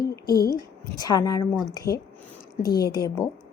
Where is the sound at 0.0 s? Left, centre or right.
Left.